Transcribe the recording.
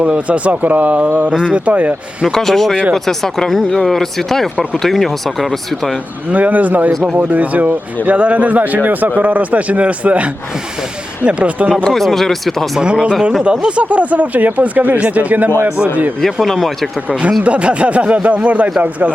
Коли оця сакура розцвітає. то Ну кажуть, що як вообще- оце сакура розцвітає в парку, то і в нього сакура розцвітає. Ну я не знаю по поводу цього. Я навіть не знаю, чи в нього сакура росте, чи не росте. Ні, просто Ну, когось може розцвітала сакура, да? Возможно, да. Ну сакура це взагалі японська вишня, тільки немає плодів. Япона мать, як то кажуть. Да, можна і так сказати.